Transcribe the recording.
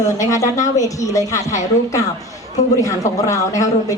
ญนะคะด้านหน้าเวทีเลยค่ะถ่ายรูปกับผู้บริหารของเรานะคะรวมไป